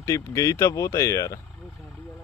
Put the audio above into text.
گئی تاں بہت ہے یار۔